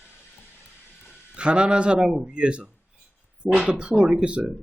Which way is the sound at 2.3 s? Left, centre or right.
Right.